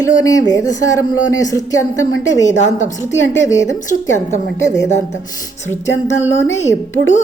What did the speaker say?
లోనే వేదసారంలోనే శృత్యంతం అంటే వేదాంతం, శృతి అంటే వేదం, శృత్యంతం అంటే వేదాంతం. శృత్యంతంలోనే ఎప్పుడూ